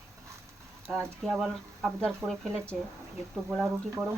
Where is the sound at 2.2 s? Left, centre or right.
Right.